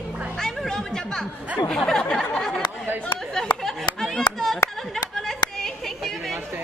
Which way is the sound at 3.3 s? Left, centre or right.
Centre.